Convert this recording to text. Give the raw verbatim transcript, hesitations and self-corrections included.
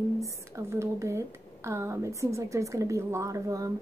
A little bit. Um, it seems like there's gonna be a lot of them.